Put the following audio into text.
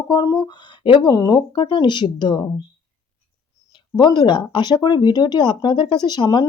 কর্ম এবং নখ কাটা নিষিদ্ধ। বন্ধুরা, আশা করি ভিডিওটি আপনাদের কাছে সামান্য।